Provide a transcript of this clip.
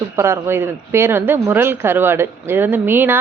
சூப்பராக இருக்கும். இது பேர் வந்து முரல் கருவாடு. இது வந்து மீனாக.